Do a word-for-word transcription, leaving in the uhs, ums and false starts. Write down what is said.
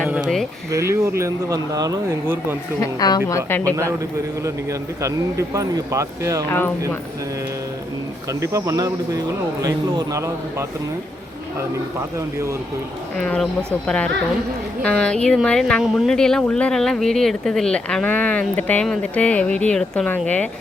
இருந்தது. வெளியூர்லேருந்து வந்தாலும் எங்கள் ஊருக்கு வந்துட்டு போங்க. ஆமாம், கண்டிப்பாக. மன்னார்குடி பெரிய கோயிலை நீங்கள் வந்து கண்டிப்பாக நீங்கள் பார்த்தே ஆகணும். கண்டிப்பாக மன்னார்குடி பெரிய கோயிலை உங்கள் லைஃப்பில் ஒரு நாளாவது பார்த்துருங்க. அதை நீங்கள் பார்க்க வேண்டிய ஒரு கோயில். ரொம்ப சூப்பராக இருக்கும். இது மாதிரி நாங்கள் முன்னாடியெல்லாம் உள்ளாரெல்லாம் வீடியோ எடுத்ததில்லை. ஆனால் இந்த டைம் வந்துட்டு வீடியோ எடுத்தோம் நாங்கள்.